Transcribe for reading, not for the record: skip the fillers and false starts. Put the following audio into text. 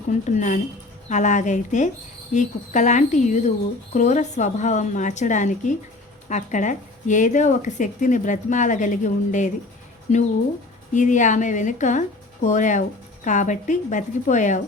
అనుకుంటున్నాను. అలాగైతే ఈ కుక్కలాంటి యూదువు క్రూర స్వభావం మార్చడానికి అక్కడ ఏదో ఒక శక్తిని బ్రతిమాలగలిగి ఉండేది. నువ్వు ఇది ఆమె వెనుక కోరావు కాబట్టి బతికిపోయావు.